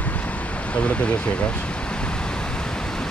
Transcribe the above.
Have a look at this here, guys.